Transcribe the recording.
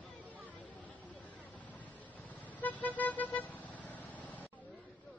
(no speech)